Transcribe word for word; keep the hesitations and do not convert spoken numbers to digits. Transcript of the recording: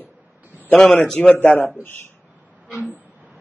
તમે મને જીવતદાન આપ્યું છે.